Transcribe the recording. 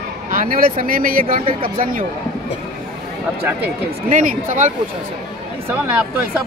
आने वाले समय में ये ग्राउंड का कब्जा नहीं होगा। आप चाहते हैं क्या इसके? नहीं, सवाल पूछा सर। नहीं, सवाल नहीं, आप तो ऐसा।